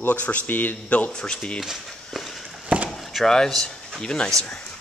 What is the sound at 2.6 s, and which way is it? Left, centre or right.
Chop, right.